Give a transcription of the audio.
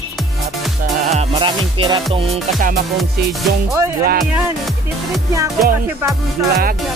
At maraming pera tong kasama kong si Jong's Oy, ano Vlog. yan? Ititreat niya ako Jong's kasi bagong sahod Vlog. niya.